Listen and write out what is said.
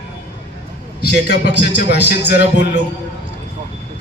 शेका पक्षाच्या भाषेत जरा बोललो.